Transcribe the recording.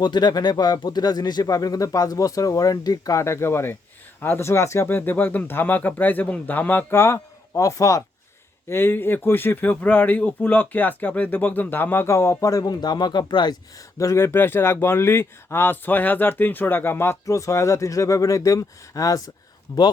প্রতিটা ফ্যানে, প্রতিটা জিনিসে পাবেন কিন্তু 5 বছরের ওয়ারেন্টি কার্ড একেবারে। আর দর্শক, আজকে আপনাদের দেবো একদম ধামাকা প্রাইস এবং ধামাকা অফার। এই 21শে ফেব্রুয়ারি উপলক্ষে আজকে আপনাদের দেবো একদম ধামাকা অফার এবং ধামাকা প্রাইস। দর্শক, এর প্রাইসটা রাখবো অনলি 6300 টাকা, মাত্র 6300 টাকা পাবেন একদম। বক্স।